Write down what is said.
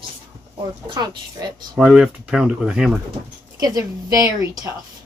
Or conch strips. Why do we have to pound it with a hammer? Because they're very tough.